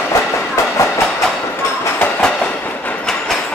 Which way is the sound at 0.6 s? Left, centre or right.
Left.